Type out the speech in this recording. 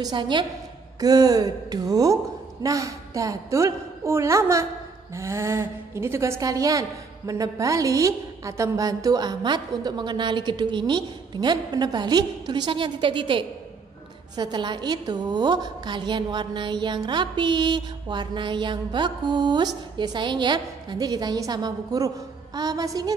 Tulisannya Gedung Nahdlatul Ulama. Nah, ini tugas kalian, menebali atau membantu Ahmad untuk mengenali gedung ini dengan menebali tulisan yang titik-titik. Setelah itu, kalian warna yang rapi, warna yang bagus. Ya sayang ya, nanti ditanya sama bu guru, masih ingat